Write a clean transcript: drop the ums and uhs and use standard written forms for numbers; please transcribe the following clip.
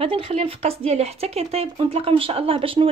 غادي نخلي الفقاس ديالي حتى كيطيب ونتلاقاو ان شاء الله باش.